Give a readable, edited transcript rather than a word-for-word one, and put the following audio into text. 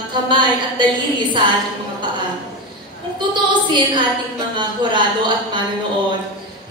Kamay at daliri sa ating mga paa. Kung tutuusin, ating mga hurado at manonood,